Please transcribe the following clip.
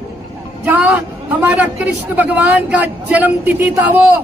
जहां हमारा कृष्ण भगवान का जन्म तिथि था वो।